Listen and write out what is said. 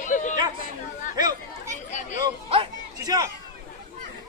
Yes. Help. Yo. Hey.